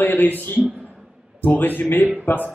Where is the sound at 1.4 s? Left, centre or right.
Left.